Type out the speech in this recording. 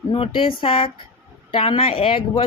নোটে শাক টানা এক।